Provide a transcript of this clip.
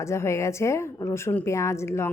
ভাজা হয়ে গেছে, রসুন, পেঁয়াজ, লঙ্কা।